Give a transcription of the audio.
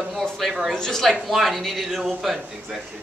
More flavor. It was just like wine, it needed to open. Exactly.